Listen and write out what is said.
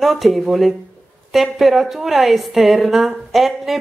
Notevole. Temperatura esterna N.